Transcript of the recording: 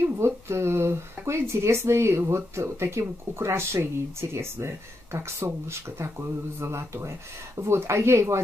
Вот такое интересное, вот таким украшение интересное, как солнышко такое золотое. Вот, а я его